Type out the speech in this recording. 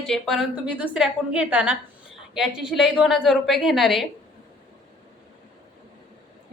परंतु मी दुसऱ्याकडून घेताना याची शिलाई 2000 रुपये घेणार आहे.